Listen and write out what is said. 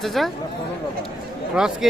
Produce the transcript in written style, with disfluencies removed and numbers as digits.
চাচা? ক্রস কি?